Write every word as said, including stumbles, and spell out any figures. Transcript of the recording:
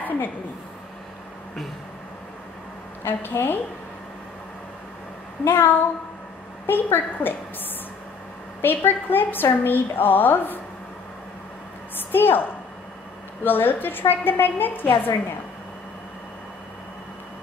Definitely. Okay. Now, paper clips. Paper clips are made of steel. Will it attract the magnet? Yes or no?